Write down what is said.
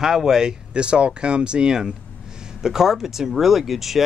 Highway, this all comes in. The carpet's in really good shape.